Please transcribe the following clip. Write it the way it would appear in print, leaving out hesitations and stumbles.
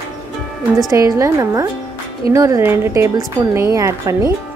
இந்த ஸ்டேஜில் நம்ம இன்னொரு 2 டேபிள் ஸ்பூன் நெய் ஆட் பண்ணி